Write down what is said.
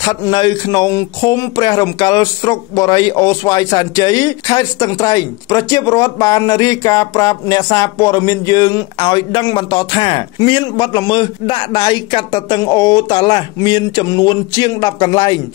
ថិតនៅក្នុងឃុំព្រះរំកិល ស្រុកបូរីអូស្វាយសែនជ័យ ខេត្តស្ទឹងត្រែង។ ប្រជាពលរដ្ឋបានរាយការណ៍ប្រាប់អ្នកសារព័ត៌មានយើងឲ្យដឹងបន្តថា មានបទល្មើសដាក់ដៃកាត់ទទឹងអូតាឡាសមានចំនួនជាង10កន្លែង។